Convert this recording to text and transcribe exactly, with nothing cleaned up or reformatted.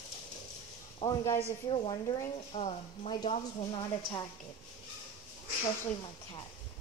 Oh, and guys, if you're wondering, uh, my dogs will not attack it. Especially my cat.